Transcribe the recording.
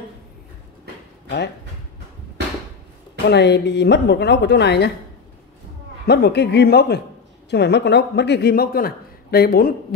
Đấy. Con này bị mất một con ốc ở chỗ này nhá. Mất một cái ghim ốc này, chứ không phải mất con ốc, mất cái ghim ốc chỗ này. Đây bốn.